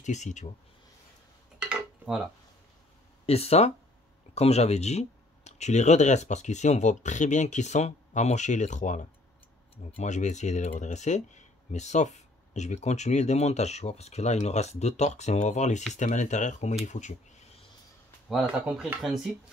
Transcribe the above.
Ici, tu vois. Voilà. Et ça, comme j'avais dit, tu les redresses parce qu'ici, on voit très bien qu'ils sont amochés les trois là. Donc moi, je vais essayer de les redresser. Mais sauf, je vais continuer le démontage, tu vois, parce que là, il nous reste deux Torx et on va voir le système à l'intérieur, comment il est foutu. Voilà, tu as compris le principe.